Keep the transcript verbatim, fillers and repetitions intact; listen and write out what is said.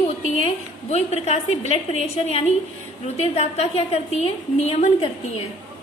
होती हैं वो एक प्रकार से ब्लड प्रेशर यानी रुधिर दाब का क्या करती हैं, नियमन करती हैं।